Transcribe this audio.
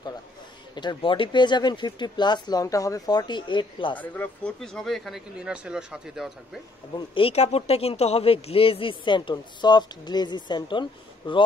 করা। এটার বডি পেয়ে যাবেন 50 প্লাস, লংটা হবে 48 প্লাস। আর এগুলো 4 পিস হবে, এখানে কিন্তু ইনার সেলোয়ার সাথে দেওয়া থাকবে। এবং এই কাপড়টা কিন্তু হবে গ্লেজি স্যান্টন, সফট গ্লেজি স্যান্টন, র।